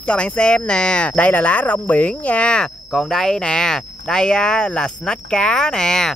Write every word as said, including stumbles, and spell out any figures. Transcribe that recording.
Cho bạn xem nè. Đây là lá rong biển nha. Còn đây nè, đây á, là snack cá nè.